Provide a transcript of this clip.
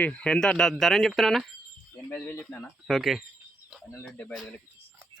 ఎంత ధర అని చెప్తున్నానా? 85,000 చెప్పినా. Okay. Final rate 75,000కి ఇచ్చేస్తా.